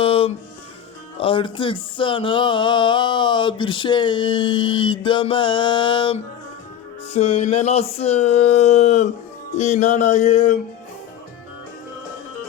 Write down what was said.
Artık sana bir şey demem. Söyle nasıl inanayım?